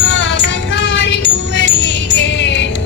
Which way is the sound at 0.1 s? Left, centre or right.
Left.